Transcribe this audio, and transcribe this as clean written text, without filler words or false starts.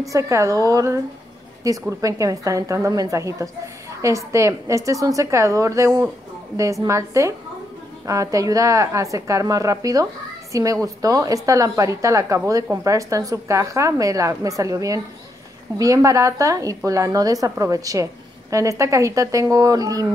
Secador, disculpen que me están entrando mensajitos. Este es un secador de esmalte. Te ayuda a secar más rápido. Sí me gustó. Esta lamparita la acabo de comprar, está en su caja. Me salió bien, bien barata y pues la no desaproveché. En esta cajita tengo